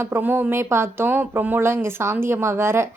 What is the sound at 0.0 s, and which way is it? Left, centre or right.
A woman's voice, right.